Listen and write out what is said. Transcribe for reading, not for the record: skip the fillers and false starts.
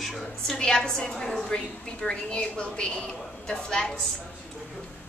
So the episodes we will be bringing you will be The Flex.